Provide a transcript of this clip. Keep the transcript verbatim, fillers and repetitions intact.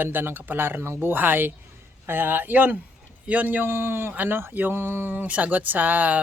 Ganda ng kapalaran ng buhay. Kaya yon, yon yung ano, yung sagot sa.